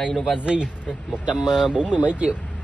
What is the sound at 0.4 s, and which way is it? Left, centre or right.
Speech, right.